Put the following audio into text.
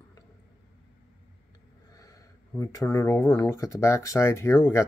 We turn it over and look at the back side here. We got